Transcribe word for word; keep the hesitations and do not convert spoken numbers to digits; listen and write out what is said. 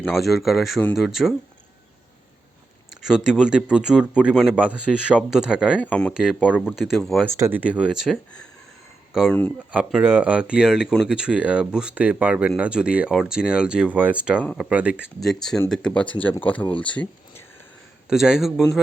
নজর কাড়া সৌন্দর্য। সত্যি বলতে প্রচুর পরিমাণে বাতাসের শব্দ থাকায় আমাকে পরবর্তীতে ভয়েসটা দিতে হয়েছে, কারণ আপনারা ক্লিয়ারলি কোনো কিছুই বুঝতে পারবেন না যদি অরিজিনাল যে ভয়েসটা আপনারা দেখছেন, দেখতে পাচ্ছেন যে আমি কথা বলছি। তো যাই হোক বন্ধুরা।